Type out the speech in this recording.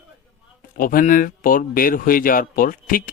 ওভেনের পর বের হয়ে যাওয়ার পর ঠিক।